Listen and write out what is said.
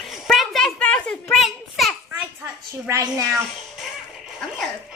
Princess versus princess. I touch you right now. I'm gonna.